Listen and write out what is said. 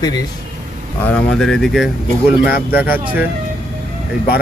30। আর আমাদের এদিকে Google map দেখাচ্ছে এই।